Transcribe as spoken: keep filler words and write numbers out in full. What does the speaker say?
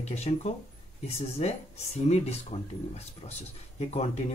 को। This is a semi discontinuous process. ये continuous.